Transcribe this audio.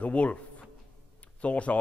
The wolf, thought of.